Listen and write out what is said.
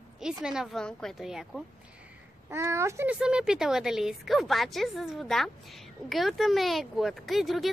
И сме навън, което е яко. Още не съм я питала дали иска, обаче с вода. Гълтаме глътка и другия.